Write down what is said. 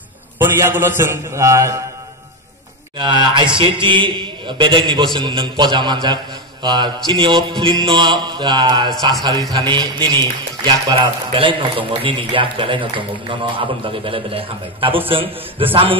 Boni yagulo chwng ICAT bedekni bo chwng nwng poja manjak, chini o film no chasari thani nini yak bara belai no tongo, nini yak belai no tongo, nono aboni bagwi belai belai hambai. Tabuk chwng rwchapmung.